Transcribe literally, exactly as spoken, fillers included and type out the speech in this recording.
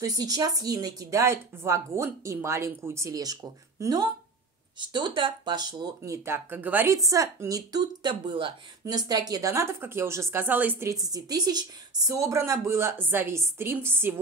То сейчас ей накидают вагон и маленькую тележку. Но что-то пошло не так. Как говорится, не тут-то было. На строке донатов, как я уже сказала, из тридцати тысяч собрано было за весь стрим всего